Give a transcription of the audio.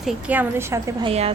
থেকে আমাদের সাথে ভাইয়া।